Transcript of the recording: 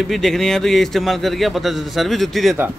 भी देखनी है तो ये इस्तेमाल करके आप बता सकते, सर्विस उतनी देता।